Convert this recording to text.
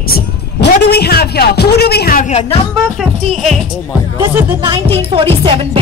What do we have here? Who do we have here? Number 58. Oh my God. This is the 1947.